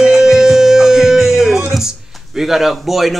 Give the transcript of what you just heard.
We got a boy.